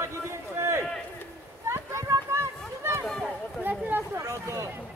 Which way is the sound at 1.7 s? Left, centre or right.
Right.